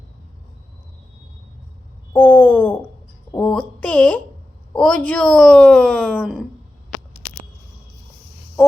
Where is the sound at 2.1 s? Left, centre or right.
Centre.